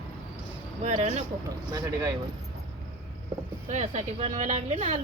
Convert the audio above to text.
बरं, नको खाऊ. माझ्यासाठी काय आहे मग? तुझ्यासाठी बनवायला लागले ना.